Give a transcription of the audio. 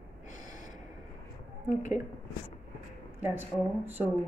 Okay, that's all. So.